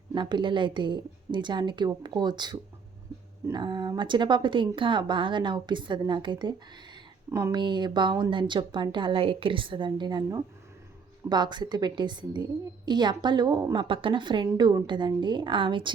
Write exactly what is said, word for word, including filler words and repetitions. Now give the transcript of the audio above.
నా పిల్లలైతే నిజానికి ఒప్పుకోవచ్చు. నా మా చిన్న పాప అయితే ఇంకా బాగా నవ్విస్తుంది నాకైతే. మమ్మీ బాగుందని చెప్పంటే అలా ఎక్కిరిస్తుందండి నన్ను. బాక్స్ అయితే పెట్టేసింది. ఈ అప్పలు మా పక్కన ఫ్రెండ్ ఉంటుందండి, ఆమె.